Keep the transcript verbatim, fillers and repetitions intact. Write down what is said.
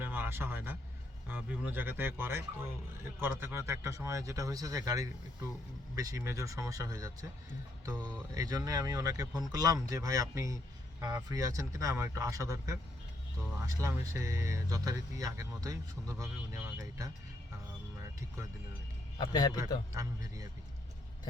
আমার আসা হয় না, আহ, বিভিন্ন জায়গা থেকে করাই। তো এ করাতে করাতে একটা সময় যেটা হয়েছে যে গাড়ির একটু বেশি মেজর সমস্যা হয়ে যাচ্ছে। তো এই জন্যে আমি ওনাকে ফোন করলাম যে ভাই, আপনি ফ্রি আছেন কিনা, আমার একটু আসা দরকার। তো আসলাম, এসে যথারীতি আগের মতোই সুন্দরভাবে উনি আমার গাড়িটা আম, ঠিক করে দিলেন আর কি। আপনি happy তো? আমি ভেরি হ্যাপি।